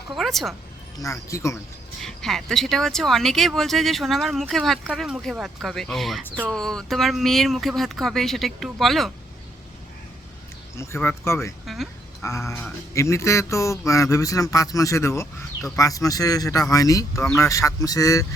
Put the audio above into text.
লক্ষ্য করেছো? না, কি কমেন্ট? হ্যাঁ, তো সেটা হচ্ছে অনেকেই বলছে যে সোনামার মুখে ভাত খাবে, মুখে ভাত খাবে। ও আচ্ছা। তো তোমার মেয়ের মুখে ভাত খাবে সেটা একটু বলো। মুখে ভাত কবে? হুম। এমনিতে তো ভেবেছিলাম 5 মাসে দেবো, তো 5 মাসে সেটা হয়নি, তো আমরা 7 মাসে।